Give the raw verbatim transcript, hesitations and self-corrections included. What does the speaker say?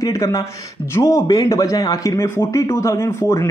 Create करना। जो band बजाए आखिर में forty two thousand four hundred.